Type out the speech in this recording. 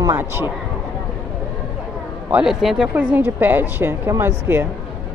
Mate. Olha, tem até coisinha de pet. Quer mais o quê?